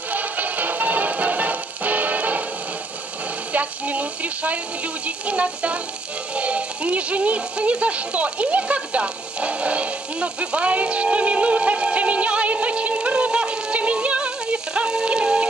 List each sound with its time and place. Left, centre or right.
0.1 s music: right
3.5 s a sound: right
5.0 s speech: right